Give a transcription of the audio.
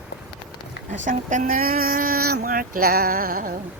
Asan ka na, Mark Love?